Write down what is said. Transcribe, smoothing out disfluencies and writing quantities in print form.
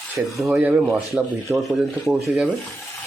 সেদ্ধ হয়ে যাবে, মশলা ভিতর পর্যন্ত পৌঁছে যাবে।